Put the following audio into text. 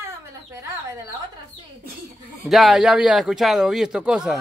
Me la esperaba, y de la otra sí. Ya había escuchado, visto cosas.